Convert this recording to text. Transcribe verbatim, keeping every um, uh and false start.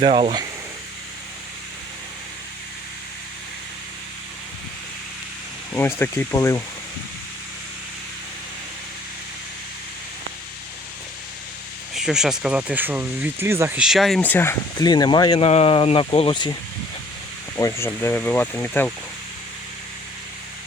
Ідеала. Ось такий полив. Що ще сказати, що від тлі захищаємося, тлі немає на, на колосі. Ось вже буде вибивати мітелку.